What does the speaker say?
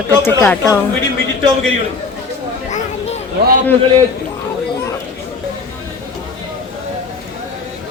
Market കേട്ടോ.